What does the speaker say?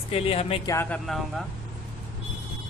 इसके लिए हमें क्या करना होगा?